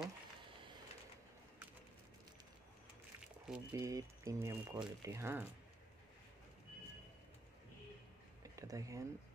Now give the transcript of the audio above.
খুবই premium quality. হ্যাঁ, এটা দেখেন।